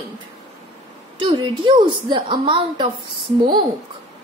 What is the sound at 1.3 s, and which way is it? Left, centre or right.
A woman's voice, centre.